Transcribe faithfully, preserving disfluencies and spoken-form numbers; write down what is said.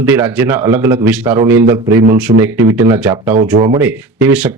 સુધી રાજ્યના અલગ અલગ વિસ્તારોની અંદર પ્રી મોન્સૂન એક્ટિવિટીના ઝાપટાઓ જોવા મળે તેવી.